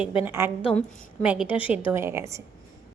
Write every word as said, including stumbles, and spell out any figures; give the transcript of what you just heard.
দেখবেন একদম ম্যাগিটা সিদ্ধ হয়ে গেছে।